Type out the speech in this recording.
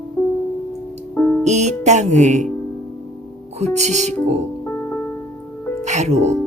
이 땅을 고치시고 바로